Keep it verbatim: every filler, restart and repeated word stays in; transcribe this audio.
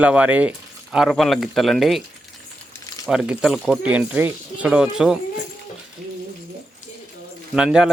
వారి ఆరు పనుల గిత్తలండి. వారి గిత్తలు కోర్టు ఎంట్రీ చూడవచ్చు. నంద్యాల.